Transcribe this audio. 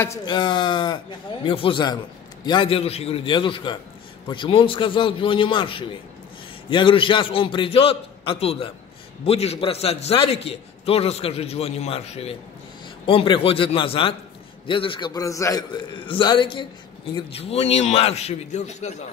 Мехфузаеву. Я дедушке говорю: дедушка, почему он сказал Джонни Маршеви? Я говорю, сейчас он придет оттуда, будешь бросать зарики, тоже скажи Джонни Маршеви. Он приходит назад, дедушка бросает зарики и говорит: Джонни Маршеви, дедушка сказал.